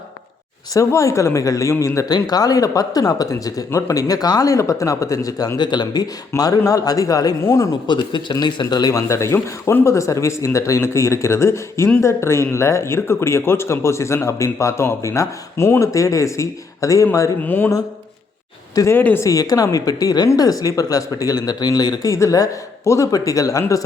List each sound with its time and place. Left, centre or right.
0.7 s speech: left
2.0 s speech: left
5.5 s speech: left
7.9 s speech: left
17.4 s speech: left
18.9 s speech: left
19.2 s speech: left
22.1 s speech: left